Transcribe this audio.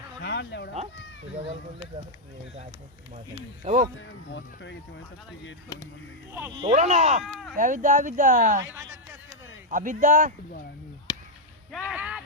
Abida, Abida, Abida.